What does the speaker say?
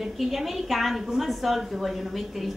Perché gli americani, come al solito, vogliono mettere il